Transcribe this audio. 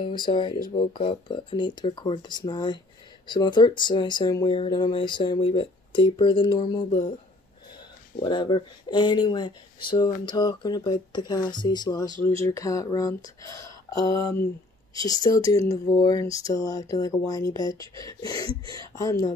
Oh, sorry, I just woke up, but I need to record this now. So my throat might sound weird and I might sound a wee bit deeper than normal, but whatever. Anyway, so I'm talking about the Cassie slash Losercat rant. She's still doing the vor and still acting like a whiny bitch. I'm not